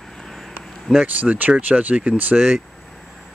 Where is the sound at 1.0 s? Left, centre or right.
Right.